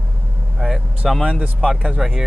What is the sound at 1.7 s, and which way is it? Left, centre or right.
Speech, right.